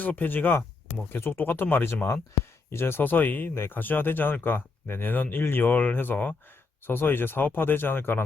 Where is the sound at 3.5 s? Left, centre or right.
Left.